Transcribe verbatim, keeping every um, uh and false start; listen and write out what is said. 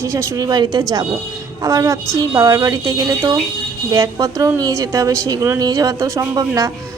শাশুড়ির বাড়িতে যাব। আবার ভাবছি বাবার বাড়িতে গেলে তো ব্যাগপত্রও নিয়ে যেতে হবে, সেগুলো নিয়ে যাওয়া তো সম্ভব না।